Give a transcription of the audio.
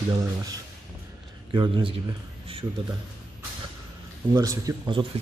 Vidalar var. Gördüğünüz gibi şurada da bunları söküp mazot filtresi.